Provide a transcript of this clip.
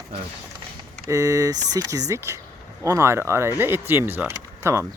Evet. 8'lik 10 ayrı arayla etriyemiz var. Tamam.